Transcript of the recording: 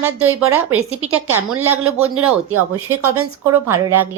আমার দই বড়া রেসিপিটা কেমন লাগলো বন্ধুরা অতি অবশ্যই কমেন্টস করো, ভালো লাগলে।